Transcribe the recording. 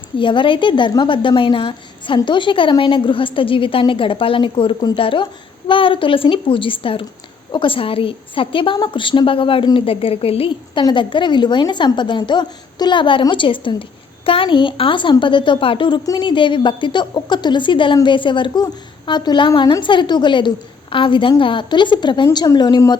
ఎవరైతే ధర్మబద్ధమైన సంతోషకరమైన గృహస్థ జీవితాన్ని గడపాలని కోరుకుంటారో వారు తులసిని పూజిస్తారు. ఒకసారి సత్యభామ కృష్ణ భగవానుని దగ్గరకు వెళ్ళి తన దగ్గర విలువైన సంపదనతో తులాభారము చేస్తుంది. కానీ ఆ సంపదతో పాటు రుక్మిణీదేవి భక్తితో ఒక్క తులసి దళం వేసే వరకు ఆ తులామానం సరితూగలేదు. ఆ విధంగా తులసి ప్రపంచంలోని